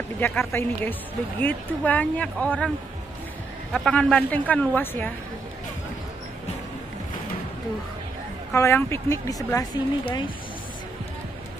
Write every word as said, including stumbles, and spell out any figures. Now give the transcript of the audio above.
Di Jakarta ini guys, begitu banyak orang. Lapangan Banteng kan luas ya. Tuh, kalau yang piknik di sebelah sini guys.